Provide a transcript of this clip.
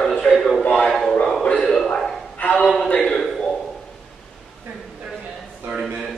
On the treadmill, bike or run? What does it look like? How long would they do it for? 30 minutes. 30 minutes.